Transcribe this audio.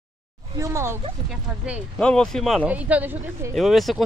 Filma logo o que você quer fazer. Não, não vou filmar não. Então deixa eu descer. Eu vou ver se eu consigo.